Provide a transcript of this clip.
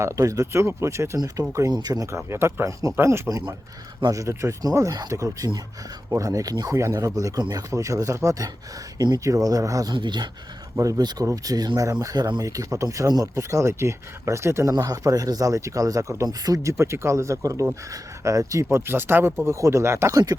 Тобто до цього, виходить, ніхто в Україні нічого не крав. Я так правильно? Ну, правильно ж розумію? У нас же до цього існували антикорупційні органи, які ніхуя не робили, крім як получали зарплати, імітували оргазм в виді боротьби з корупцією з мерами, херами, яких потім все одно відпускали, ті браслети на ногах перегризали, тікали за кордон, судді потікали за кордон, ті под застави повиходили, а так.